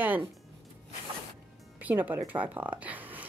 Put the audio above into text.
Again, peanut butter tripod.